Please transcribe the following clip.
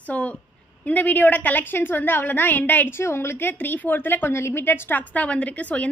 So இந்த வீடியோட collections வந்து அவ்வளோதான், எண்ட் ஆயிடுச்சு. உங்களுக்கு 3/4 கொஞ்சம் லிமிடெட் ஸ்டாக்ஸ் தான் வந்திருக்கு. ஸோ.